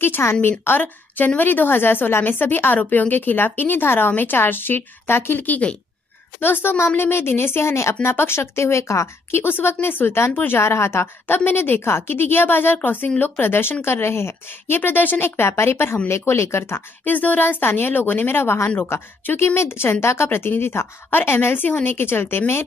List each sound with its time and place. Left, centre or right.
0.4 s a woman's voice: left
5.4 s speech: left
6.4 s a woman's voice: left
9.3 s a woman's voice: left
14.8 s speech: left
15.2 s a woman's voice: left
16.1 s a woman's voice: left
17.0 s a woman's voice: left
19.4 s a woman's voice: left
21.1 s a woman's voice: left